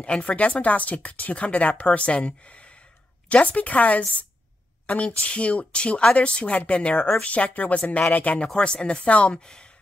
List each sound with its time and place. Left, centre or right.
0.0 s speech: left
8.5 s speech: centre